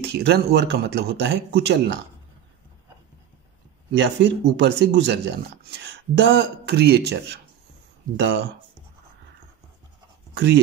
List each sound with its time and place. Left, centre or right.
0.1 s speech: right
4.2 s speech: right
10.3 s speech: right